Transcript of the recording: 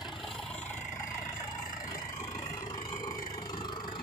(no speech)